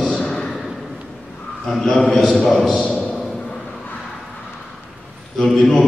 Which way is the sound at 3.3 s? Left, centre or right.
Centre.